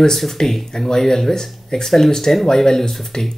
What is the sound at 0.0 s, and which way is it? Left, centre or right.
Speech, centre.